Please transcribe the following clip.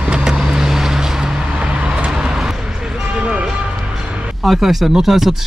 Arkadaşlar noter satış.